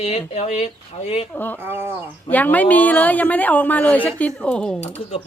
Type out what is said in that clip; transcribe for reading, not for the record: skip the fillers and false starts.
อีกเอาอีกเอาอีก เออ อ๋อ ยังไม่มีเลยยังไม่ได้ออกมาเลยสักชิ้นโอ้โห คือกระ